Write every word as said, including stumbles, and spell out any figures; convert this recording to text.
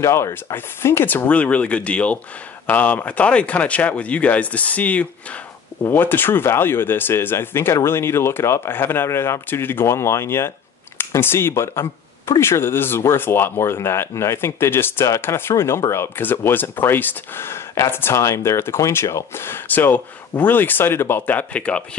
dollars. I think it's a really, really good deal. Um, I thought I'd kind of chat with you guys to see what the true value of this is. I think I really need to look it up. I haven't had an opportunity to go online yet and see, but I'm pretty sure that this is worth a lot more than that. And I think they just uh, kind of threw a number out because it wasn't priced at the time there at the coin show. So really excited about that pickup.